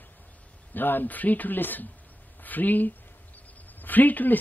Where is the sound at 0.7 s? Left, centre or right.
Left.